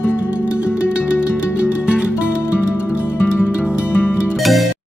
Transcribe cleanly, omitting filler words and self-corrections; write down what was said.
(no speech)